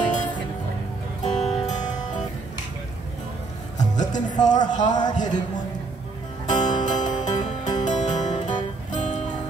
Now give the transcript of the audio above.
I'm looking for a hard-headed one.